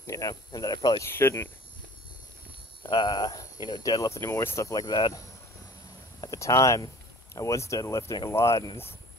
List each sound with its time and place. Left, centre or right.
0.0 s speech: left
1.0 s speech: left
2.8 s speech: left
4.1 s speech: left
4.8 s speech: left
6.2 s speech: left